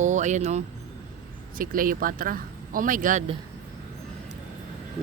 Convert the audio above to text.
Oh, ayan oh. Si Cleopatra. Oh my God.